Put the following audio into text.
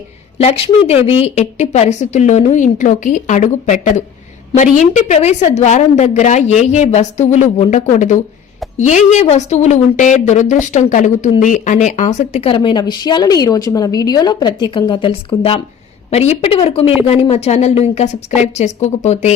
లక్ష్మీదేవి ఎట్టి పరిస్థితుల్లోనూ ఇంట్లోకి అడుగు పెట్టదు. మరి ఇంటి ప్రవేశ ద్వారం దగ్గర ఏ ఏ వస్తువులు ఉండకూడదు, ఏ ఏ వస్తువులు ఉంటే దురదృష్టం కలుగుతుంది అనే ఆసక్తికరమైన విషయాలను ఈ రోజు మన వీడియోలో ప్రత్యేకంగా తెలుసుకుందాం. మరి ఇప్పటి వరకు మీరు గాని మా ఛానల్ను ఇంకా సబ్స్క్రైబ్ చేసుకోకపోతే